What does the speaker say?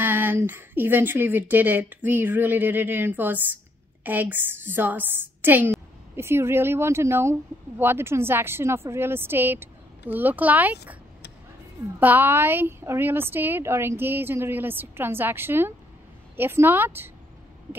And eventually we did it. We really did it, and it was exhausting. If you really want to know what the transaction of a real estate look like, buy a real estate or engage in the real estate transaction. If not,